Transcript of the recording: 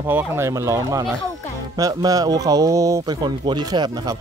เพราะว่าข้างในมันร้อนมากนะ เข้ากัน แม่อูเขาเป็นคนกลัวที่แคบนะครับ